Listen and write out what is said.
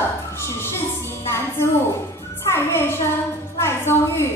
史世奇男子组，蔡瑞生、赖宗玉。